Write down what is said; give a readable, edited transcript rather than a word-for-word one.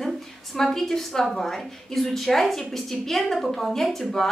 Смотрите в словарь, изучайте и постепенно пополняйте базу.